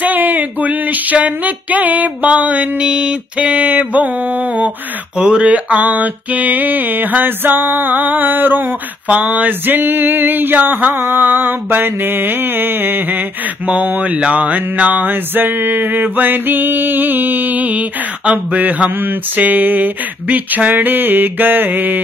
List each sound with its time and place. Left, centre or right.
0.0 s music: right
2.8 s mantra: centre
5.1 s speech: centre
5.4 s music: right
9.1 s music: right
11.0 s mantra: right
13.7 s music: right